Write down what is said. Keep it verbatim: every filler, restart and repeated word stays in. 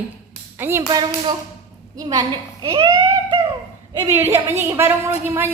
อันยิ้มไปลงดู ยิ้มบานเนี่ยเอ๊ะตู้เอ้ยบิวเทียมมายิ้มไปลงดูยิ้มมา.